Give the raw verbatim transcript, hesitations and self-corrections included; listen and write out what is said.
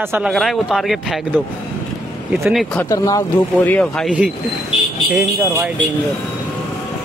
ऐसा लग रहा है उतार के फेंक दो, इतनी खतरनाक धूप हो रही है भाई, डेंजर भाई डेंजर।